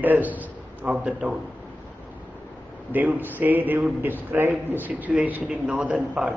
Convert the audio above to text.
Elders of the town. They would say, they would describe the situation in northern part.